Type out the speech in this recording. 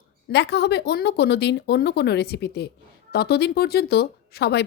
দেখা হবে অন্য কোনো দিন অন্য কোনো রেসিপিতে। ততদিন পর্যন্ত সবাই।